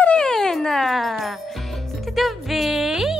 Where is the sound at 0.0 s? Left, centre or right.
Centre.